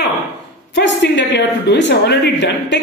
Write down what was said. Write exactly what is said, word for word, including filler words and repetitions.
Now, first thing that you have to do is, I've already done. Take